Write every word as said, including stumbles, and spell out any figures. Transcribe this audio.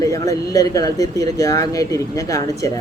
ഞങ്ങളെല്ലാവരും കടൽ തീരത്ത് ഇങ്ങനെ ഗാങ്ങായിട്ടിരിക്കും. ഞാൻ കാണിച്ചു തരാം.